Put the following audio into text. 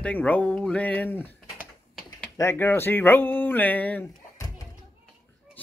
Thing rolling. That girl, she rolling.